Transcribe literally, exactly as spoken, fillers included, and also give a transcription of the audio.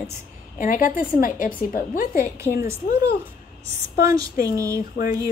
And I got this in my Ipsy, but with it came this little sponge thingy where you